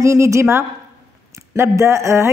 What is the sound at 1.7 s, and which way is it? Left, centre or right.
Speech, right.